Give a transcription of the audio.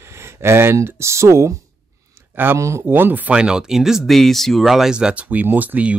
And so we want to find out, in these days, you realize that we mostly